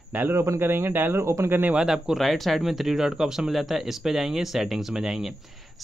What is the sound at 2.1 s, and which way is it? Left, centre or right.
Speech, centre.